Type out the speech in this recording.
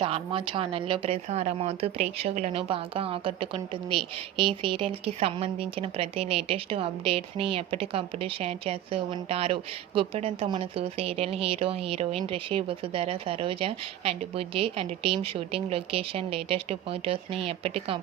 Star మా ఛానల్లో ప్రసారమవుతూ ప్రేక్షకులను బాగా ఆకట్టుకుంటుంది. ఈ సీరియల్కి సంబంధించిన ప్రతి లేటెస్ట్ అప్డేట్స్ని ఎప్పటికప్పుడు షేర్ చేస్తూ ఉంటారు. Guppedantha Manasu serial hero heroine Rishi Vasudhara, Saroja and Bujji and team shooting location latest ఫొటోస్ని ఎప్పటికప్పుడు.